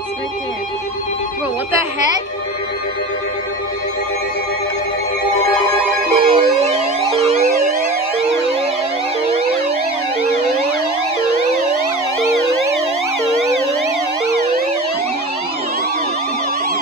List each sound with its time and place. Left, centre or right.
6.1 s music: right